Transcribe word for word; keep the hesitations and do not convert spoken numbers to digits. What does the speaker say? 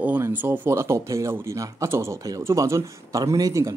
On and so forth. A tawp thei lo tihna, a chawh zawh thei lo. Chuvang chuan terminating kan.